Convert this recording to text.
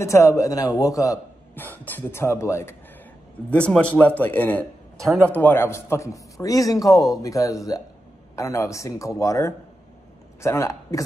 The tub, and then I woke up to the tub like this much left like in it. Turned off the water. I was fucking freezing cold because I don't know, I was sitting in cold water. Because I don't know, because